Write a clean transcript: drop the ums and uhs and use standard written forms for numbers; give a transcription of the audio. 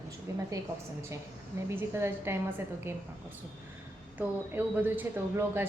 બેમાંથી એક ઓપ્શન છે અને બીજી કદાચ ટાઈમ હશે તો ગેમ પણ કરશું. તો એવું બધું છે. તો વ્લોગ આજ.